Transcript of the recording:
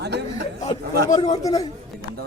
సూపర్గా పడుతున్నాయి.